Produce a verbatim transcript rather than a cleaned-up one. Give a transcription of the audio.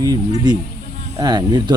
মোদি, হ্যাঁ, নির্দল।